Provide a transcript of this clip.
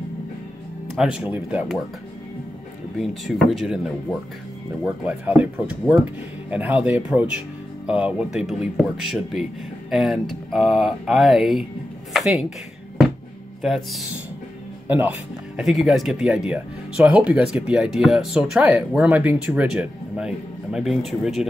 I'm just going to leave it at work. They're being too rigid in their work life, how they approach work, and how they approach what they believe work should be. And I think that's enough. I think you guys get the idea. So I hope you guys get the idea. So try it. Where am I being too rigid? Am I being too rigid?